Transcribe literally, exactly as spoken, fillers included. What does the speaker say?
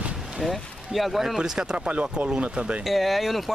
Né? E agora não... É por isso que atrapalhou a coluna também. É, eu não posso.